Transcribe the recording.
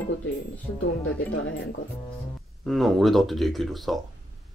こと言うんでしょ、どんだけ大変かとかさ。うん、俺だってできるさ。